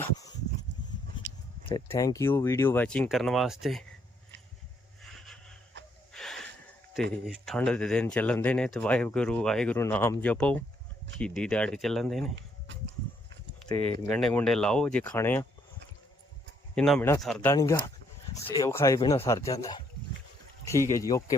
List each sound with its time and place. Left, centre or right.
1.6 s speech: centre
5.2 s wheeze: centre
6.1 s a sound: centre
7.3 s speech: centre
12.4 s a sound: right
13.7 s speech: centre
16.7 s speech: centre